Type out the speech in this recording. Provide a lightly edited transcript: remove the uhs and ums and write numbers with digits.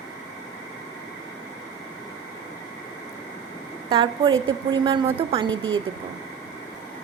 তারপর এতে পরিমাণ মতো পানি দিয়ে দেব।